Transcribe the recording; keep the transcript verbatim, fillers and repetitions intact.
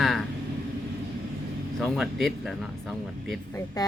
สองงวดติดแล้วเนาะสองงวดติด ตั้งแต่